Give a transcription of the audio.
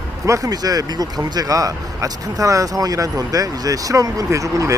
그만큼 이제 미국 경제가 아직 탄탄한 상황이라는 건데 이제 실험군 대조군이.